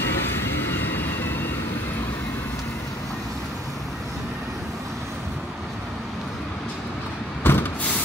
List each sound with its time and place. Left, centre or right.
0.0 s vehicle: left
7.5 s vehicle: left